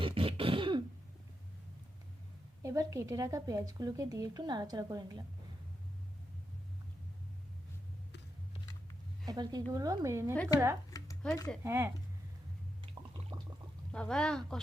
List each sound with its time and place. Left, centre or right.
0.0 s throat clearing: right
2.6 s a woman's voice: centre
9.2 s a woman's voice: centre
11.2 s speech: centre
11.6 s a woman's voice: centre
13.3 s pour: centre
13.9 s speech: centre